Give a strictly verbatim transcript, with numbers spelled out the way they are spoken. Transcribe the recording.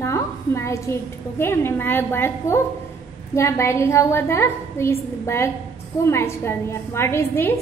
Now match it. Okay, हमने मैं bag को जहाँ बैग लिखा हुआ था तो इस बैग को मैच कर दिया। What is this?